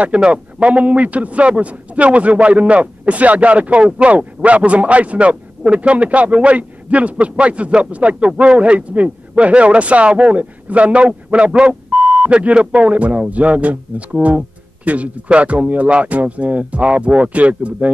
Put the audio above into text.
Enough. Mama moved me to the suburbs, still wasn't white enough. They say I got a cold flow, rappers I'm icing up. When it come to copping weight, dealers push prices up. It's like the world hates me, but hell, that's how I want it. Cause I know when I blow, they get up on it. When I was younger in school, kids used to crack on me a lot, you know what I'm saying? Oddball character, but they